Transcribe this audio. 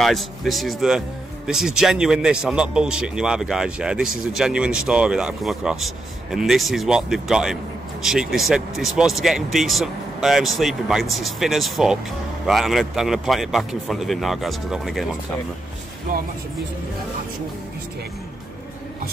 Guys, this is genuine, this, I'm not bullshitting you either, guys, yeah? This is a genuine story that I've come across, and this is what they've got him. Cheap, they said he's supposed to get him decent sleeping bag. This is thin as fuck. Right, I'm gonna point it back in front of him now, guys, because I don't want to get him on camera. No, I'm actually actual piss take.